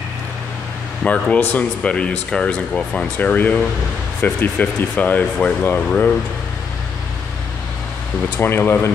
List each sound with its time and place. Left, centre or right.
1.0 s speech: centre
8.4 s speech: left